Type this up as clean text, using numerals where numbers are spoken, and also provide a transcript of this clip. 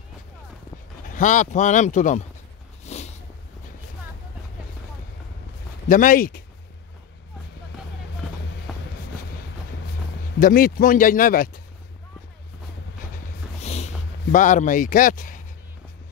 Hát már nem tudom. De melyik? De mit mondj egy nevet? Bármelyiket.